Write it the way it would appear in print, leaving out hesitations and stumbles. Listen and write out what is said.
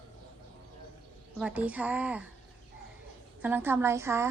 สวัสดีค่ะกำลังทำอะไรคะ?